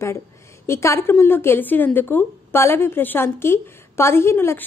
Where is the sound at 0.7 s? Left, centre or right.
Left.